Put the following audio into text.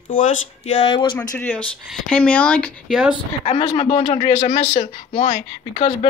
It was? Yeah, it was my 2DS. Hey, Malik? Yes? I miss my Balloon 3DS. I miss it. Why? Because